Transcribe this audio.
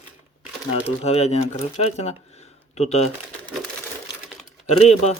А, тут говядина, крольчатина. Тут риба.